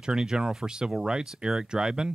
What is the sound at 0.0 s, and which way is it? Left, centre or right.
Speech, centre.